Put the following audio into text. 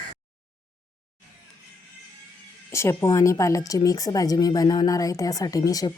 शेपू आणि पालकची मिक्स भाजी मी बनवणार आहे. त्यासाठी मी शेपू.